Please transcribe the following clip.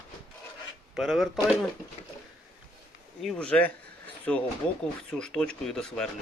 Перевертаю і вже з цього боку в цю ж точку і досверлюю.